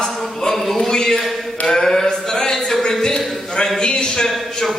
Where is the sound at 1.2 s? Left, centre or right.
Centre.